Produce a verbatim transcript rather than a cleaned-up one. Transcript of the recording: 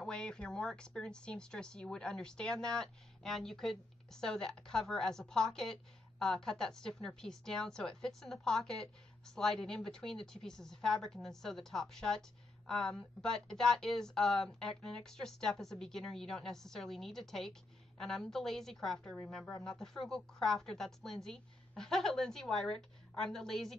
Way. If you're more experienced seamstress, you would understand that, and you could sew that cover as a pocket, uh, cut that stiffener piece down so it fits in the pocket, slide it in between the two pieces of fabric, and then sew the top shut. Um, but that is um, an extra step as a beginner you don't necessarily need to take. And I'm the lazy crafter, remember, I'm not the frugal crafter, that's Lindsay, Lindsay Weirich. I'm the lazy